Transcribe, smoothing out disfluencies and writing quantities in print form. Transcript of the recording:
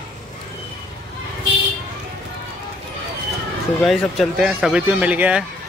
तो गाइस अब चलते हैं, सभी तो मिल गया है।